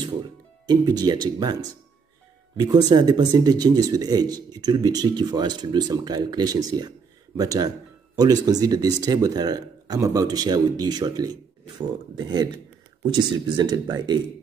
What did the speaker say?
Useful in pediatric burns. Because the percentage changes with age, it will be tricky for us to do some calculations here. But always consider this table that I'm about to share with you shortly for the head, which is represented by A.